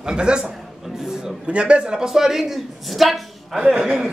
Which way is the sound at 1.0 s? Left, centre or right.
Centre.